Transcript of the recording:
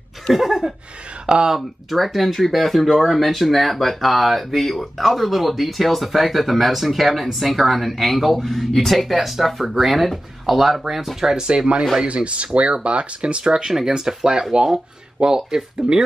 Direct entry bathroom door, I mentioned that, but the other little details, the fact that the medicine cabinet and sink are on an angle, you take that stuff for granted. A lot of brands will try to save money by using square box construction against a flat wall. Well, if the mirror